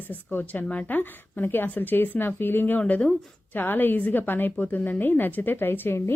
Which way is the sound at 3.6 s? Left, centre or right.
Left.